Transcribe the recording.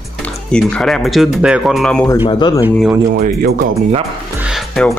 Nhìn khá đẹp đấy chứ. Đây là con mô hình mà rất là nhiều người yêu cầu mình lắp theo.